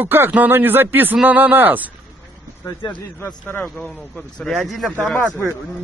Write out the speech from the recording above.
Как? Но оно не записано на нас. Статья 222 Уголовного кодекса Ни один автомат вы.